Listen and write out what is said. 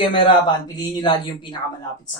Kayo mahirapan, piliin nyo lagi yung pinakamalapit sa